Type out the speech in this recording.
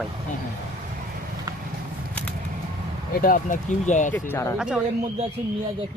হ্যাঁ হ্যাঁ, এটা আপনার কিউজাই আছে। চারা। আচ্ছা, এর মধ্যে আছে মিয়াজাকি।